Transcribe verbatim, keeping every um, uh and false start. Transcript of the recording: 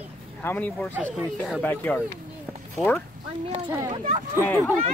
How many horses can we fit in our backyard? Four? One million. Ten.